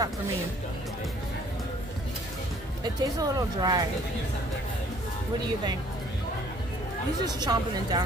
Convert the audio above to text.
Not for me. It tastes a little dry. What do you think? He's just chomping it down.